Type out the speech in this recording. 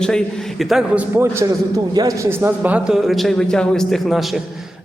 Речей. І так Господь через ту вдячність нас багато речей витягує з тих наших.